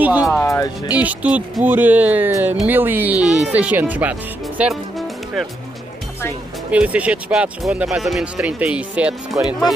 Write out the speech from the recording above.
Isto tudo por 1600 bahts, certo? Certo. Sim. 1600 bahts, ronda mais ou menos 37, 40